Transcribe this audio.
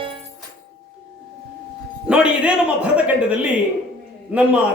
ನೋಡಿ, ಇದೇ ನಮ್ಮ ಭರತಖಂಡದಲ್ಲಿ ನಮ್ಮ.